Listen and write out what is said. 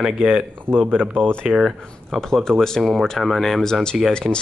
Of get a little bit of both here. I'll pull up the listing one more time on Amazon so you guys can